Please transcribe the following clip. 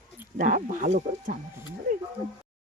দা ভালো করে জামা কাপড়।